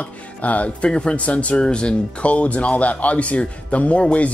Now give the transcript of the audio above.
Fingerprint sensors and codes and all that. Obviously, the more ways